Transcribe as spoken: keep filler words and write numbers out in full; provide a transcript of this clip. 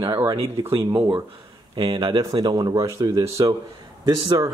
Or I needed to clean more, and I definitely don't want to rush through this. So this is our